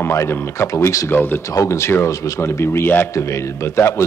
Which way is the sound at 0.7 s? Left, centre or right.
Left.